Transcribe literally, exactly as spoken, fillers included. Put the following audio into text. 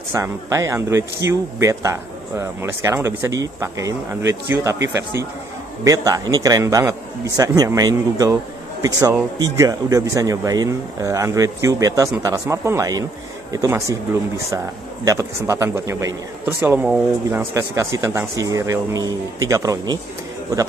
Sampai Android Q beta. E, mulai sekarang udah bisa dipakein Android Q tapi versi beta. Ini keren banget, bisa nyamain Google Pixel tiga, udah bisa nyobain e, Android Q beta, sementara smartphone lain itu masih belum bisa dapat kesempatan buat nyobainnya. Terus kalau mau bilang spesifikasi tentang si Realme tiga Pro ini, udah